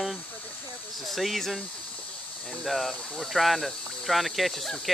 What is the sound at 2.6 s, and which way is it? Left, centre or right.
Speech, centre.